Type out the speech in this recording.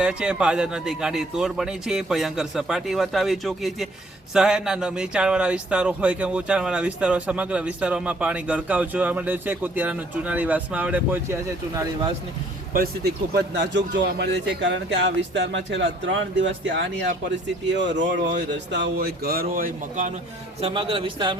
છે. ભાદર નદી ગાંડી તોડ બની છે, ભયંકર સપાટી વટાવી ચૂકી છે. શહેરના નીચાણવાળા વિસ્તારો હોય કે ઊંચાણવાળા વિસ્તારો, સમગ્ર વિસ્તારોમાં પાણી ગરકાવ જોવા મળે છે. કુતિયાણાનું ચુનારી વાસમાં આવડે પહોંચ્યા છે. ચુનારી વાસની પરિસ્થિતિ ખૂબ જ નાજુક જોવા મળે છે, કારણ કે આ વિસ્તારમાં છેલ્લા 3 દિવસથી આની આ પરિસ્થિતિઓ, રોડ હોય, રસ્તા હોય, ઘર હોય, મકાન હોય, સમગ્ર વિસ્તારમાં.